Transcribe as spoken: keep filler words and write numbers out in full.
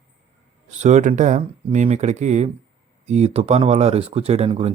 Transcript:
So ఏంటంటే మేము ఇక్కడికి ఈ తుఫాన్ వల్ల రెస్క్యూ చేయడానికి గురించి.